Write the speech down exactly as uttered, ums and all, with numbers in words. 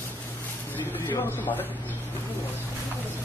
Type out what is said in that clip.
찍어서 좀 맞아.